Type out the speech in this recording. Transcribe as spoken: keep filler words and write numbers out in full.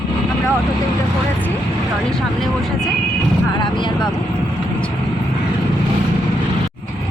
আমরা অটোতে উঠে পড়েছি, রনি সামনে বসেছে আর আমি আর বাবু।